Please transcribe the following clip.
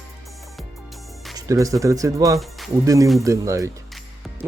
432, 1,1 навіть.